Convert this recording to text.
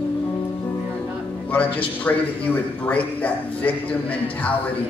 Lord, I just pray that you would break that victim mentality.